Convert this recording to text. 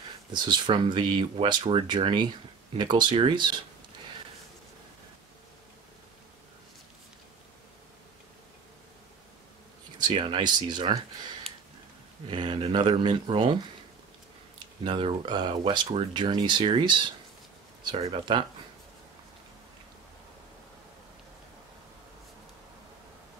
This is from the Westward Journey nickel series. You can see how nice these are. And another mint roll. Another Westward Journey series. Sorry about that.